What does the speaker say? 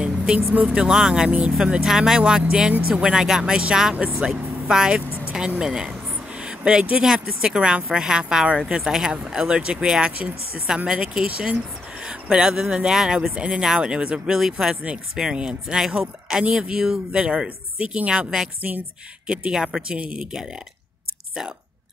And things moved along. I mean, from the time I walked in to when I got my shot was like 5 to 10 minutes. But I did have to stick around for a half hour because I have allergic reactions to some medications. But other than that, I was in and out, and it was a really pleasant experience. And I hope any of you that are seeking out vaccines get the opportunity to get it. So.